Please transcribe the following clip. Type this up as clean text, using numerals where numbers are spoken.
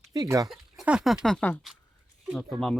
Figa. No to mamy.